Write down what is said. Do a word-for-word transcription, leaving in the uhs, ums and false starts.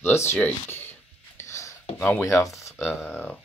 The Shake. Now we have uh,